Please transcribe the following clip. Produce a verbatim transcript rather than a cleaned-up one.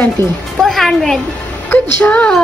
Twenty. Four hundred. Good job!